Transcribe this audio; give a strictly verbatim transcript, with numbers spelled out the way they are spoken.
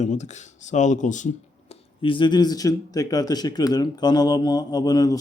Sağlık olsun. İzlediğiniz için tekrar teşekkür ederim. Kanalıma abone olursanız.